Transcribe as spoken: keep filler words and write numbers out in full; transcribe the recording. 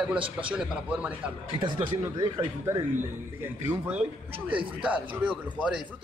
Algunas situaciones para poder manejarlo. ¿Esta situación no te deja disfrutar el, el, el triunfo de hoy? Yo voy a disfrutar, yo veo que los jugadores disfrutan.